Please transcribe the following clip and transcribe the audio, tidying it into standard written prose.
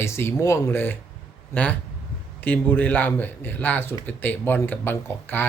สีม่วงเลย นะ ทีมบุรีรัมย์เนี่ยล่าสุดไปเตะบอลกับบางกอกกล๊าส